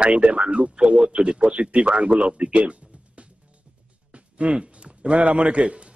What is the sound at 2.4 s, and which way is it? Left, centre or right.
Speech, right.